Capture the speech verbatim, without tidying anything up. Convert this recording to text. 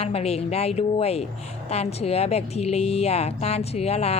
านมะเร็งได้ด้วย ต้านเชื้อแบคทีเรีย ต้านเชื้อรา